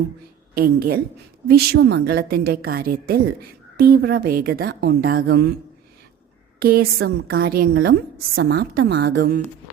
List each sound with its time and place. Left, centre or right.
0.5 s a woman's voice: right
6.6 s a woman's voice: right